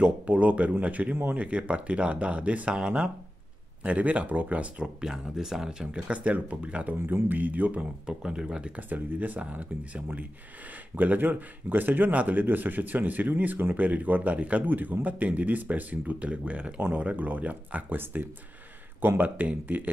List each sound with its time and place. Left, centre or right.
0.0 s a man's voice: right
5.0 s a man's voice: centre; by 7.8 s right
8.1 s speech: centre
8.8 s a man's voice: right